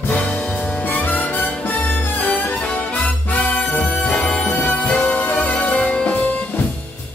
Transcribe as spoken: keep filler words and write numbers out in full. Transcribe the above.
(no speech)